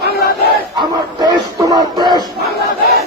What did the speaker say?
আমার দেশ তোমার দেশ।